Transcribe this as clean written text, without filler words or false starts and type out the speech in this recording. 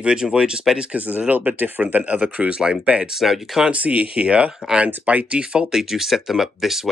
Virgin Voyages bed is because it's a little bit different than other cruise line beds. Now, you can't see it here, and by default, they do set them up this way.